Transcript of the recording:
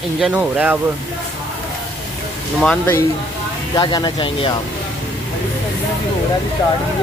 Engine हो रहा है अब। नुमान भाई क्या कहना चाहेंगे आप? हो रहा है।